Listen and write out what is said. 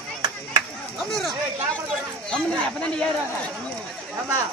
அப்பதான் ஏறுவாங்க.